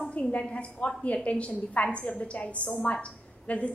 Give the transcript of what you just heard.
Something that has caught the attention, the fancy of the child so much that the